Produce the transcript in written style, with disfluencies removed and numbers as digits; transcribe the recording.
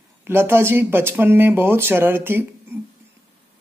लता जी बचपन में बहुत शरारती।